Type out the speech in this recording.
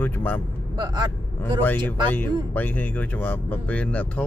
ច្បាប់ បើអត់គ្រប់ច្បាប់ វាយគ្នាគ្រប់ច្បាប់បើពេលអ្នកធំ។